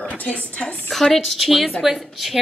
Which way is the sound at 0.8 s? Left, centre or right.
Centre.